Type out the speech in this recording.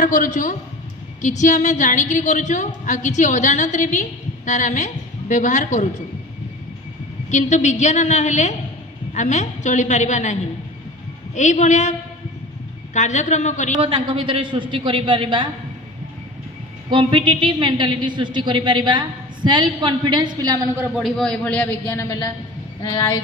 କରୁଛୁ, କିଛି ଆମେ ଜାଣିକିରି କରୁଛୁ ଆଉ କିଛି ଅଜାଣତରେ ବି ତାର ଆମେ ବ୍ୟବହାର କରୁଛୁ। କିନ୍ତୁ ବିଜ୍ଞାନ ନହେଲେ ଆମେ ଚଳିପାରିବା ନାହିଁ। ଏଇଭଳିଆ କାର୍ଯ୍ୟକ୍ରମ କରି ତାଙ୍କ ଭିତରେ ସୃଷ୍ଟି କରିପାରିବା, କମ୍ପିଟିଟିଭ୍ ମେଣ୍ଟାଲିଟି ସୃଷ୍ଟି କରିପାରିବା, ସେଲ୍ଫ କନଫିଡେନ୍ସ ପିଲାମାନଙ୍କର ବଢ଼ିବ ଏଭଳିଆ ବିଜ୍ଞାନ ମେଳା।